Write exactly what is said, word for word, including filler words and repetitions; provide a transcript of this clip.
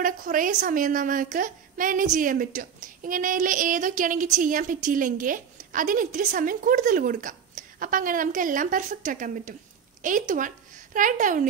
കുറേ സമയം നമുക്ക് മാനേജ് ചെയ്യാൻ പറ്റും. ഇങ്ങനെ ഏതൊക്കെയാണെങ്കിൽ ചെയ്യാൻ പറ്റിയില്ലെങ്കിൽ അതിന് ഇത്തിരി സമയം കൂടുതൽ കൊടുക്കാം. അപ്പം അങ്ങനെ നമുക്കെല്ലാം പെർഫെക്റ്റ് ആക്കാൻ പറ്റും. Eighth one, write down.